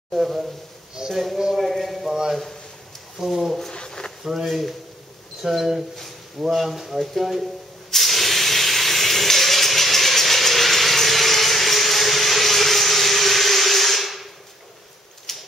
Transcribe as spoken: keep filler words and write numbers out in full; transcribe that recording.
Seven, six, five, four, three, two, one. Okay.